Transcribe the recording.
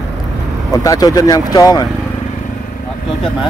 អូនតាចូលចិត្តញ៉ាំខ្យងហ៎? អត់ចូលចិត្តហ្មង។